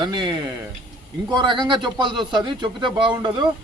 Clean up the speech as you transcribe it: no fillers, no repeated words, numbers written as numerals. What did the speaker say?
దాన్ని ఇంకో రకంగా చెప్పాల్సి వస్తుంది, చెప్తే బాగుండదు.